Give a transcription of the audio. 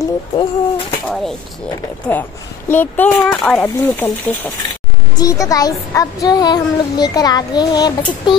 लेते हैं और एक ये लेते हैं और अभी निकलते हैं। जी तो गाइस अब जो है हम लोग लेकर आ गए हैं, बस इतनी।